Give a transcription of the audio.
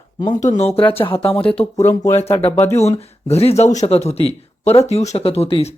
मग तू नोकराच्या हातामध्ये तो पुरणपोळ्याचा डब्बा देऊन घरी जाऊ शकत होती, परत येऊ शकत होतीस.